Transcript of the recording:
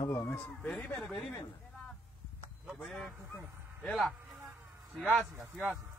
Από εδώ μέσα. Περίμενε, περίμενε. Έλα. Σιγά σιγά, σιγά σιγά.